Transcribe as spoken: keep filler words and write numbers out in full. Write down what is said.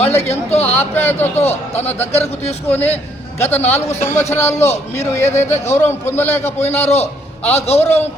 వాళ్ళకి ఎంతో ఆప్యాయతతో తన దగ్గరకు తీసుకొని, గత నాలుగు సంవత్సరాల్లో మీరు ఏదైతే గౌరవం పొందలేకపోయినారో ఆ గౌరవం.